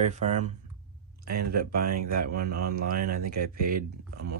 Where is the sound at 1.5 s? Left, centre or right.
Right.